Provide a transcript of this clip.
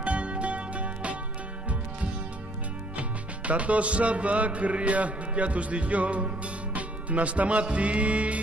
Τα τόσα δάκρυα για τους δυο να σταματήσουν.